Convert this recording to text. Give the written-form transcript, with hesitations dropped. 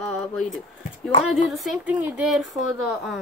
What you do? You want to do the same thing you did for the